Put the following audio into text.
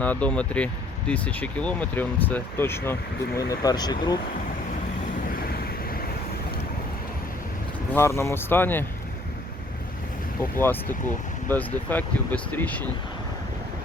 На одометрі 1000 кілометрів, ну це точно, думаю, не перший круг. В гарному стані, по пластику без дефектів, без тріщин.